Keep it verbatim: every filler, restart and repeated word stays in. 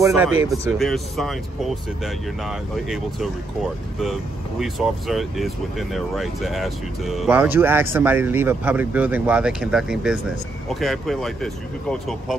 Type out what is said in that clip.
Wouldn't I be able to? There's signs posted that you're not able to record. The police officer is within their right to ask you to. Why would you ask somebody to leave a public building while they're conducting business? Okay, I put it like this. You could go to a public